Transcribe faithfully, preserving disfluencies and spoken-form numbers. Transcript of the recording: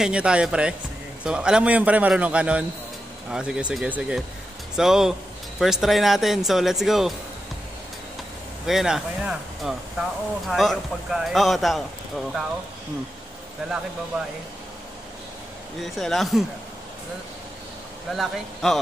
Henyo tayo, pre. Sige. So, alam mo yun, pre, marunong ka nun? Ah, sige, sige, sige. So, first try natin. So, let's go. Okay na. Okay na. Oh. Tao, hayop, pagkain. Oo, tao. Oo. Tao. Hmm. Lalaki, babae. Isa lang. Lal- Lalaki? Oo.